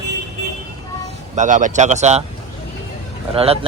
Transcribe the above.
बघा बच्चा कसा रडत.